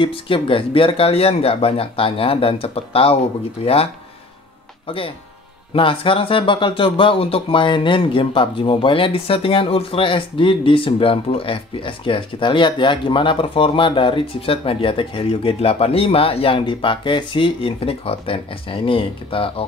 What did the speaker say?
Skip guys, biar kalian nggak banyak tanya dan cepet tahu begitu ya. Oke. Nah, sekarang saya bakal coba untuk mainin game PUBG Mobile-nya di settingan Ultra HD di 90 fps guys. Kita lihat ya gimana performa dari chipset MediaTek Helio G85 yang dipakai si Infinix Hot 10S nya ini. Kita